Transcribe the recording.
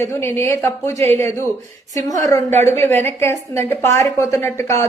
నేనే తప్పు చేయలేదు. సింహం 2 అడుగులు వెనక్కేస్తుందంటే పారిపోతున్నట్టు కాదు.